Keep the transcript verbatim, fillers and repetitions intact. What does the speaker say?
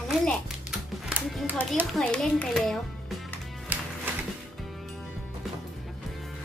นั่นแหละ จริงๆโทดี้ก็เคยเล่นไปแล้ว